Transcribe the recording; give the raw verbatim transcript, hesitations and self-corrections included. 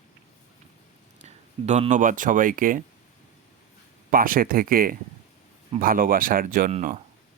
ধন্যবাদ সবাইকে পাশে থেকে ভালোবাসার জন্য।